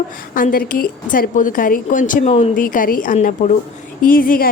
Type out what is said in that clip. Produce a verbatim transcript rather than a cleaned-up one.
అందరికీ సరిపోదు కర్రీ, కొంచెమే ఉంది కర్రీ అన్నప్పుడు ఈజీగా.